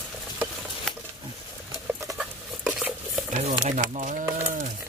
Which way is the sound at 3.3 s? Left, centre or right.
Right.